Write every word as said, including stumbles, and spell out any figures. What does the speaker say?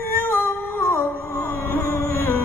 ว